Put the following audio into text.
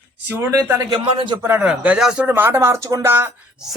శివుడిని తనకిమ్మని చెప్పినాడు. గజాసురుడు మాట మార్చకుండా.